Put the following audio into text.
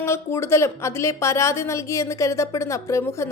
കൂടുതലും അതിലെ പരാതി നൽകിയെന്ന് കരുതപ്പെടുന്ന പ്രമുഖ.